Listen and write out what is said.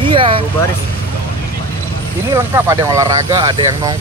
Iya. Dua baris. Ini lengkap, ada yang olahraga, ada yang nongkrong.